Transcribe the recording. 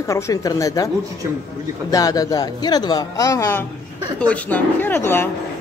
Хороший интернет, да? Лучше, чем в других отелях. Да. Хера 2. Ага, точно. Хера 2.